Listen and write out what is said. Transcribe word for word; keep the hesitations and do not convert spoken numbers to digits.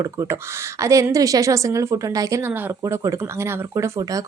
കൊടുക്കും കേട്ടോ. അത് എന്ത് വിശേഷ ദിവസങ്ങളിൽ ഫുഡ് ഉണ്ടാക്കിയാലും നമ്മൾ അവർക്കൂടെ കൊടുക്കും. അങ്ങനെ അവർക്കൂടെ ഫുഡൊക്കെ.